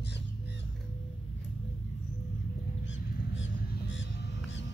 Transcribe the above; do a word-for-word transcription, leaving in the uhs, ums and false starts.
(no speech)